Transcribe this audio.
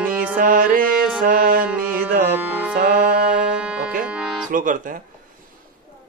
नी सा रे सा नी ध सा। ओके, स्लो करते हैं।